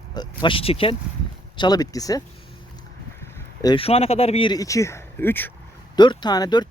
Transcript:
Başı çeken çalı bitkisi. Şu ana kadar 1, 2, 3, 4 tane 4.